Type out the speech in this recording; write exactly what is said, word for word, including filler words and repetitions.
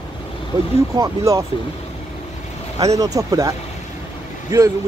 But you can't be laughing. And then on top of that, you don't even